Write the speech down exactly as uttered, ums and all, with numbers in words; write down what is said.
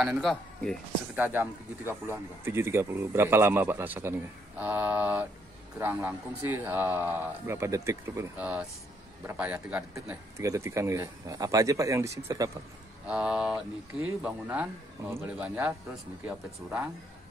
Ini kok Nggih. Sekitar jam tujuh tiga puluhan kok. tujuh tiga puluh. Berapa lama, Pak, rasakan? Uh, kurang langkung sih uh, Berapa detik itu, Pak? Uh, berapa ya, tiga detik nih. Tiga detikan ya. Nah, apa aja, Pak, yang di sini terdapat? Uh, niki bangunan hmm. Balai Banjar, terus niki apet surang.